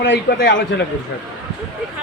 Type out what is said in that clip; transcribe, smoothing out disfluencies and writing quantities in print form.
আমরা এই কথাই আলোচনা করি সব।